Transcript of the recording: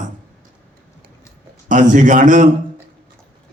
आज हे गाणं.